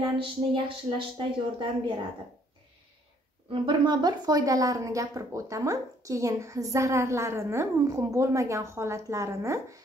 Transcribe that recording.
Aylanishini yaxshilashda yordam beradi. Birma-bir foydalarini gapirib o'taman, keyin zararlarini, mumkin bo'lmagan holatlarini.